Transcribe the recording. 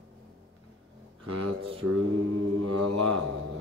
Cuts through a lot.